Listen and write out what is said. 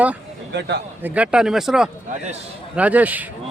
ಹೆಗ್ಗಟ್ಟ. ನಿಮ್ಮ ಹೆಸರು? ರಾಜೇಶ್. ರಾಜೇಶ್.